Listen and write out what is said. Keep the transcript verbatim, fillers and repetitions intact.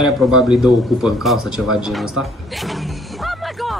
Probabil îi dă o cupă în cap sau ceva de genul ăsta.